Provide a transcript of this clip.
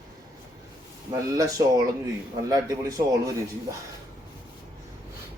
നല്ല ഷോളും ചെയ്യും, നല്ല അടിപൊളി ഷോൾ വരികയും ചെയ്യും.